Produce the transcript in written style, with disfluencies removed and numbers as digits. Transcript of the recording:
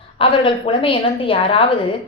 அவர்கள் புலமையுணர்ந்து யாராவது.